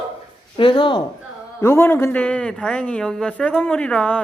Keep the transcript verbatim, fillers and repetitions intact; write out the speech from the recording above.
그래서 요거는 근데 다행히 여기가 새 건물이라.